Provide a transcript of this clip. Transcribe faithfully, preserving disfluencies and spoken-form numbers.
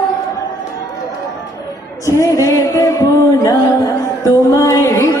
ছেড়ে দেব না তোমায়।